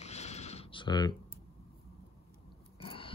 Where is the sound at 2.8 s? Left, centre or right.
Centre.